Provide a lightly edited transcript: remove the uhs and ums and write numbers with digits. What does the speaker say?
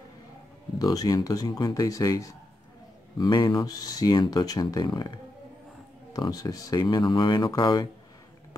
256 menos 189. Entonces 6 menos 9 no cabe.